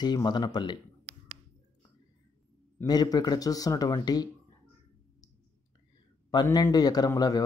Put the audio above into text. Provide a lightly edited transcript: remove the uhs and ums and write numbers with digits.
మదనపల్లి. మీరు ఇప్పుడు ఇక్కడ చూస్తున్నటువంటి 12 ఎకరముల.